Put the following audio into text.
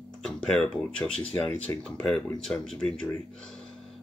Comparable. Chelsea's the only team comparable in terms of injury.